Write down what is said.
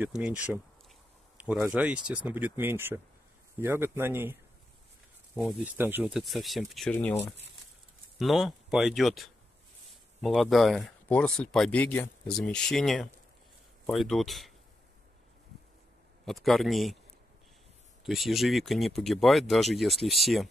Меньше урожай, естественно, будет меньше ягод на ней. Вот здесь также вот это совсем почернело. Но пойдет молодая поросль, побеги, замещения пойдут от корней. То есть ежевика не погибает, даже если все